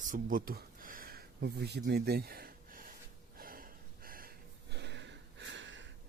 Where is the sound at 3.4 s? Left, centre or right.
Right.